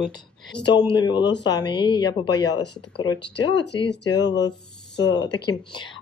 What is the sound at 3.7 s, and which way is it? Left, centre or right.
Speech, centre.